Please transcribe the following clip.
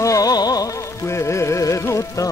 외롭다.